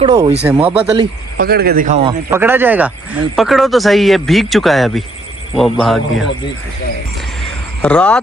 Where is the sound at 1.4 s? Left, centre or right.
Right.